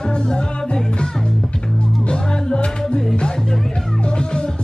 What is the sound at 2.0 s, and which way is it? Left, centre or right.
Music, left.